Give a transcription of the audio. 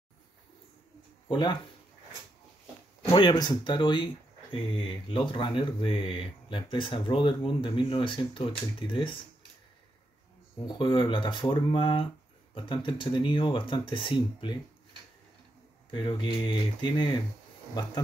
Hola, voy a presentar hoy Lode Runner de la empresa Broderbund de 1983. Un juego de plataforma bastante entretenido, bastante simple, pero que tiene bastante.